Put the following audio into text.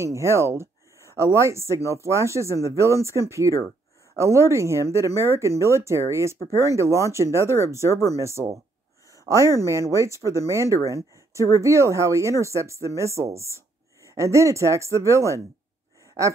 Held, a light signal flashes in the villain's computer, alerting him that American military is preparing to launch another observer missile. Iron Man waits for the Mandarin to reveal how he intercepts the missiles, and then attacks the villain.